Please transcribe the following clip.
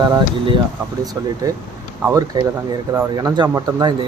இல்லையா அப்படின்னு சொல்லிட்டு அவர் கையில் தாங்க இருக்குது. அவர் இணைஞ்சால் மட்டும்தான் இந்த.